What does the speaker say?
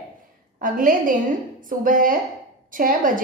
अगले दिन सुबह 6 बजे।